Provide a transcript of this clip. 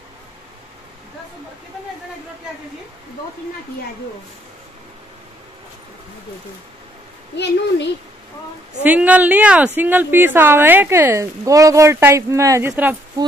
कितने जने की रोटी आती जी? दो तीन की है जो। ये नू नहीं। सिंगल नहीं आओ, सिंगल पीस आवे एक गोल गोल टाइप में, जिस तरह।